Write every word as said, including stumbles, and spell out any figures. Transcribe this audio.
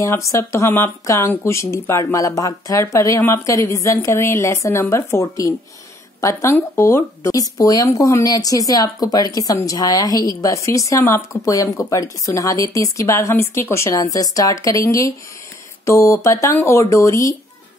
आप सब। तो हम आपका अंकुश हिंदी पाठमाला भाग थर्ड पढ़ रहे हैं। हम आपका रिवीजन कर रहे हैं lesson number fourteen, पतंग और डोरी। इस पोयम को हमने अच्छे से आपको पढ़ के समझाया है। एक बार फिर से हम आपको पोयम को पढ़ के सुना देते हैं। इसके बाद हम इसके question answer start करेंगे। तो पतंग और डोरी।